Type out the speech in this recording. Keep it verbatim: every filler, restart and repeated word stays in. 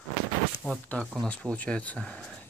Вот так у нас получается.